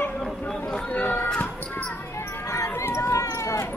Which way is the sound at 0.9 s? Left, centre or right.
Left.